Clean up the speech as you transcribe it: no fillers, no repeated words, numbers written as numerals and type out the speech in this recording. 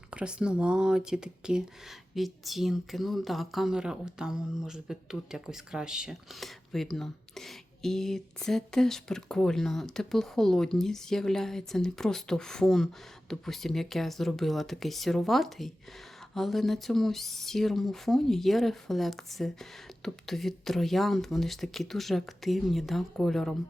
Краснуваті такі відтінки. Ну так, да, камера отам, може бути, тут якось краще видно. І це теж прикольно. Теплохолодність з'являється, не просто фон, допустим, як я зробила, такий сіруватий, але на цьому сірому фоні є рефлекси. Тобто від троянд, вони ж такі дуже активні, да, кольором.